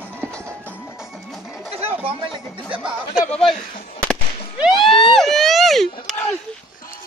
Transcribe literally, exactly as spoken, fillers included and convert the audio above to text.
బాబాయ్.